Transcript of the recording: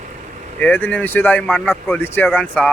ഏത് നിമിഷമായി മണ്ണൊക്കെ ഒലിച്ചേക്കാൻ.